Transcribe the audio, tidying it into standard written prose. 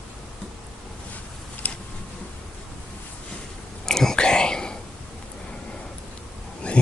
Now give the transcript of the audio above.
Okay.